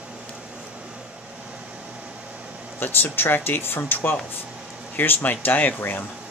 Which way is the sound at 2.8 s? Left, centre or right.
Left.